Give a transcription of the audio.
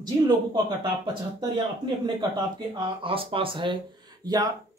जिन लोगों का कटाप 75 या अपने अपने कटाप के आसपास है या